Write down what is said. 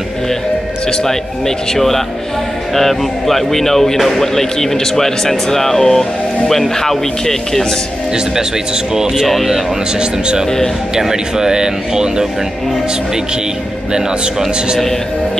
Yeah, it's just like making sure that like we know, you know, what, like even just where the centres are or when how we kick is the best way to score on the system. So getting ready for Poland Open, it's a big key, learning how to score on the system. Yeah.